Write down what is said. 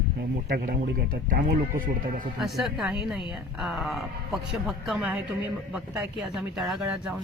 मोठ्या घडामोडी घडतात, त्यामुळे लोक सोडतात असं तुमचं असं काही नाही आहे. पक्ष भक्कम आहे. तुम्ही बघताय की आज आम्ही तळागाळात जाऊन.